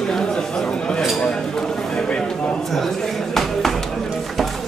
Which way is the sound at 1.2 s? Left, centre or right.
Centre.